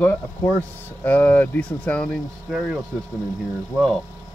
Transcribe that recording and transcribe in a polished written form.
Of course, decent sounding stereo system in here as well.